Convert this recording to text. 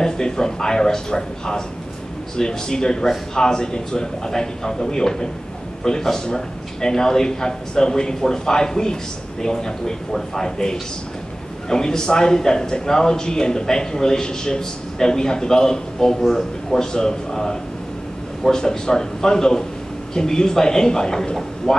Benefit from IRS direct deposit. So they receive their direct deposit into a bank account that we open for the customer, and now they have, instead of waiting 4 to 5 weeks, they only have to wait 4 to 5 days. And we decided that the technology and the banking relationships that we have developed over the course of that we started Refundo can be used by anybody really. Why